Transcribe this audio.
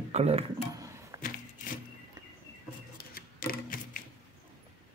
Colour.